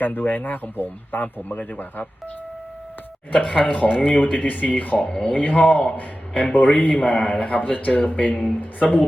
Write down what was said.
การดูแลหน้าของผมตามผมมาเลยดีกว่าครับ ผลิตภัณฑ์ของ New TTC ของยี่ห้อ a m b e r y มานะครับ จะเจอเป็นสบู่